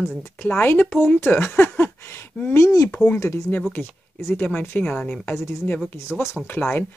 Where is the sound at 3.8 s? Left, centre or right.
Centre.